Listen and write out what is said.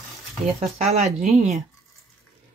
E essa saladinha.